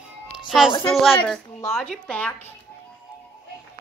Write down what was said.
So has the lever. I just lodge it back.